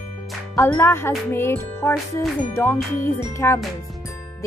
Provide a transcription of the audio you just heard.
Allah has made horses and donkeys and camels.